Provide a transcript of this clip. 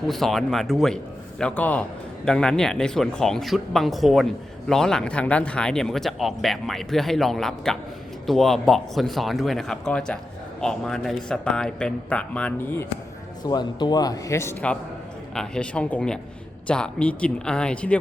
ผู้ซ้อนมาด้วย แล้วก็ดังนั้นเนี่ยในส่วนของชุดบังโคลนล้อหลังทางด้านท้ายเนี่ยมันก็จะออกแบบใหม่เพื่อให้รองรับกับตัวเบาะคนซ้อนด้วยนะครับ ก็จะออกมาในสไตล์เป็นประมาณนี้ ส่วนตัว H ครับH ฮ่องกงเนี่ยจะมีกลิ่นอายที่เรียก